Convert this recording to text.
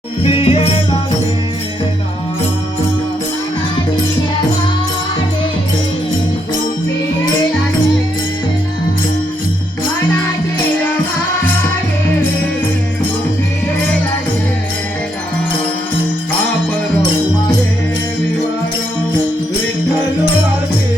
गुंफियेला शेला. बाप रखुमादेवीवर विठ्ठल.